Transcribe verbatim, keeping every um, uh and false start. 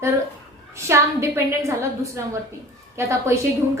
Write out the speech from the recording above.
तर श्याम डिपेंडेंट झाला दुसऱ्यांवरती की आता पैसे घेऊन.